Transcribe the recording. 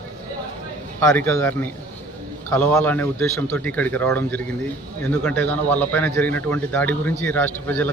హారిక గారిని కలవాలనే ఉద్దేశంతో ఇక్కడికి రావడం జరిగింది. ఎందుకంటే వాళ్ళపైన జరిగినటువంటి దాడి గురించి రాష్ట్ర ప్రజలకు.